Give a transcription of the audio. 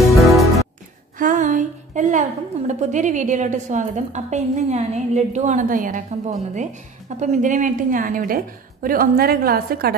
Hi, എല്ലാവർക്കും നമ്മുടെ പുതിയൊരു വീഡിയോയിലോട്ട് സ്വാഗതം. അപ്പോൾ ഇന്ന് ഞാൻ ലഡുവാണ് തയ്യാറാക്കാൻ പോകുന്നത്. അപ്പം ഇതിനു വേണ്ടി ഞാനിവിടെ ഒരു 1.5 ഗ്ലാസ്.